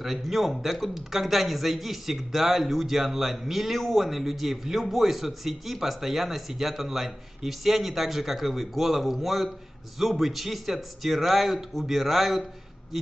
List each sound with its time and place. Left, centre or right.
0.0 s a man's voice: centre